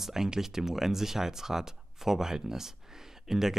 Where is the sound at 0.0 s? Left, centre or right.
Centre.